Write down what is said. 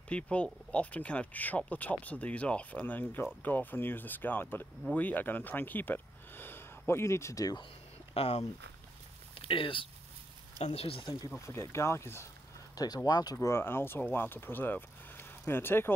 People often kind of chop the tops of these off and then go off and use this garlic, but we are going to try and keep it. What you need to do is, and this is the thing people forget, garlic takes a while to grow and also a while to preserve. I'm going to take all